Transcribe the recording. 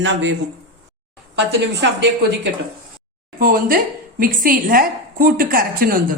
வேகும். 10 நிமிஷம் அப்படியே கொதிக்கட்டும். இப்போ வந்து மிக்சியில் கூட்டுக்கு அரைச்சின்னு வந்துடும்.